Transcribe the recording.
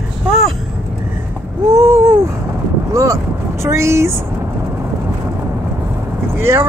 Oh, woo! Look, trees. If you ever